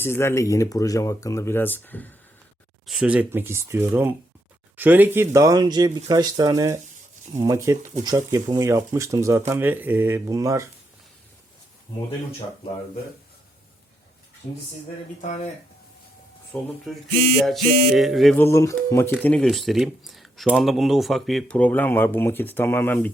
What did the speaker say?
Sizlerle yeni projem hakkında biraz söz etmek istiyorum. Şöyle ki daha önce birkaç tane maket uçak yapımı yapmıştım zaten ve bunlar model uçaklardı. Şimdi sizlere bir tane SoloTürk'ün gerçek Revel'ın maketini göstereyim. Şu anda bunda ufak bir problem var. Bu maketi tamamen